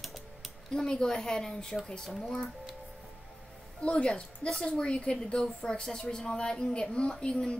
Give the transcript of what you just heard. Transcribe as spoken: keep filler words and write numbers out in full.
Let me go ahead and showcase some more. Lujas. This is where you could go for accessories and all that. You can get you can.